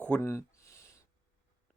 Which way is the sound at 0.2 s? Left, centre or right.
Left.